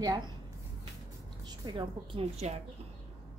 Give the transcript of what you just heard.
Deixa eu pegar um pouquinho de água.